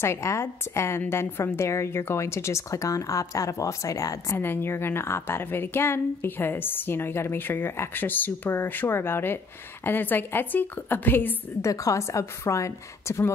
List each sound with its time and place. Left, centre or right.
0.0 s a woman's voice: left
4.4 s a woman's voice: left
11.6 s a woman's voice: left